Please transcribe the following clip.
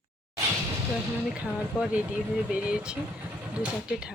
তো এখন আমি খাওয়ার পর রেডি হয়ে বেরিয়েছি। দু চারটে।